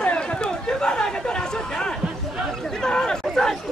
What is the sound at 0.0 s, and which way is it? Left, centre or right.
Chatter, left.